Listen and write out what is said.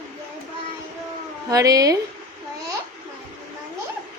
হরে। হরে মানে।